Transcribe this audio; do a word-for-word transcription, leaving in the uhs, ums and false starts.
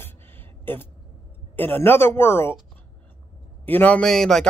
If in another world, you know what I mean? Like,